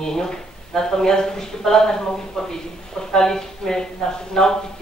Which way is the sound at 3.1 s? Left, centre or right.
Centre.